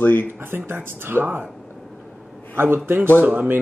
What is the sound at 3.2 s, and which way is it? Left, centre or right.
Speech, right.